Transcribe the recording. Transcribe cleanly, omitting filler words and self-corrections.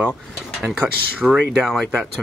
Well, and cut straight down like that to